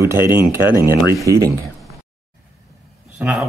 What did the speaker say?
Rotating, cutting, and repeating. So now